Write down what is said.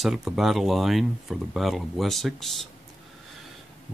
Set up the battle line for the Battle of Wessex.